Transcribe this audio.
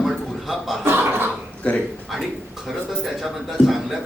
आपण पुन्हा पाहत राहणं. करेक्ट. आणि खरं तर त्याच्यामधल्या चांगल्या.